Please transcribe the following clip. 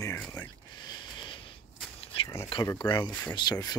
Here, like trying to cover ground before I start filming.